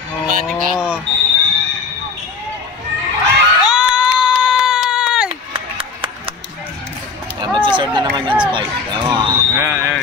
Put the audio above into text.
Oo. Ay! Kaya magsaserve na naman yan, Spike. Tama. Ayan, ayan.